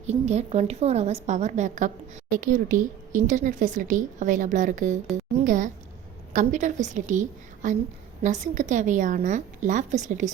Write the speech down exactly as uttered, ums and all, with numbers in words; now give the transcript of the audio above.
இங்கே twenty four hours power backup, security, internet facility அவைலபிளாக இருக்குது. இங்கே computer facility and நர்சிங்க்கு தேவையான லேப் ஃபெசிலிட்டிஸ்.